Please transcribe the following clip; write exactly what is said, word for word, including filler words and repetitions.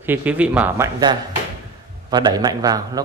Khi quý vị mở mạnh ra và đẩy mạnh vào, nó.